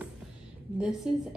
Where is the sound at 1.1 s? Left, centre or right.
Centre.